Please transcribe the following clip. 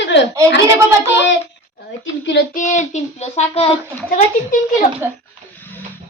सगळं. ए, दे रे बाबा. तेल, 3 किलो तेल, 3 किलो साखर, सगळं 3-3 किलो.